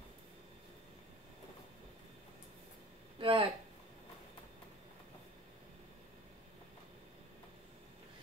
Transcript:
Good.